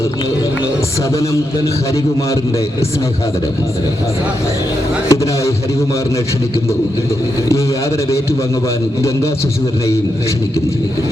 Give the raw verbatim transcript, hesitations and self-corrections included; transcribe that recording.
സദനം ഹരികുമാറിന്റെ സ്നേഹാദരം. ഇതിനായി ഹരികുമാറിനെ ക്ഷണിക്കുന്നു. ഈ ആദരവ് ഏറ്റുവാങ്ങുവാൻ ഗംഗാ ശശിധരനെയും ക്ഷണിക്കുന്നു.